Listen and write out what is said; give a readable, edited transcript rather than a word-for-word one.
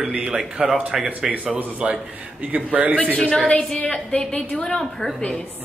Like cut off Tyga's face, so it was just like you could barely see his face. But you know they do it on purpose.